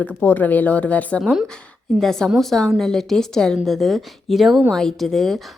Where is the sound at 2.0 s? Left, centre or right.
Centre.